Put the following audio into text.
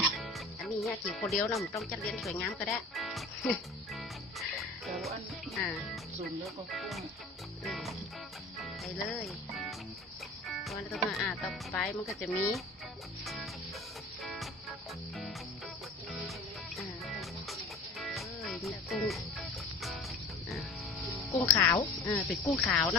อันนี้เนี่ยกิ๋นคนเดียวเนาะ บ่ต้องจัดเรียงสวยงามก็ได้ เดี๋ยวอัน สูงแล้วก็กุ้ง ใส่เลย พอแล้วก็มา ต่อไปมันก็จะมี เอ้ย มีกุ้ง กุ้งขาว เป๋นกุ้งขาวเนาะ